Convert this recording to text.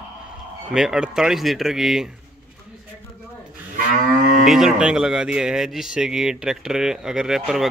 में 48 लीटर की diesel tank लगा दिया है, जिससे कि ट्रैक्टर अगर रैपर।